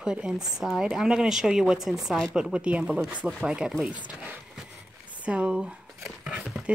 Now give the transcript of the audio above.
Put inside. I'm not going to show you what's inside, but what the envelopes look like at least. So.